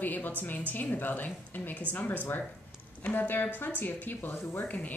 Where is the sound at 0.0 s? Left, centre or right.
Left.